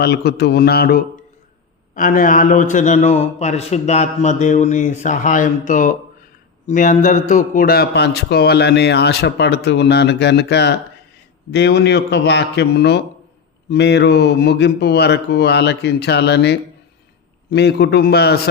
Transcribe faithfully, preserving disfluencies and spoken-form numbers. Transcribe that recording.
పలుకుతూ ఉన్నాడు అనే ఆలోచనను పరిశుద్ధాత్మ దేవుని సహాయంతో మీ అందరితో కూడా పంచుకోవాలని ఆశపడుతూ ఉన్నాను. కనుక దేవుని యొక్క వాక్యమును మీరు ముగింపు వరకు ఆలకించాలని, మీ కుటుంబ.